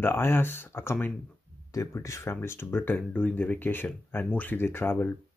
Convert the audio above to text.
The ayahs accompanied their British families to Britain during their vacation, and mostly they traveled